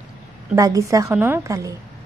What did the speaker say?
বাগিচাখনৰ কালি।